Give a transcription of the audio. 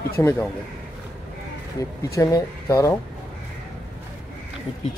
पीछे में जाऊंगा, ये पीछे में जा रहा हूँ, ये पीछे।